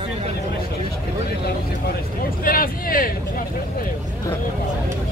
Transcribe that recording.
Už teraz nie, už.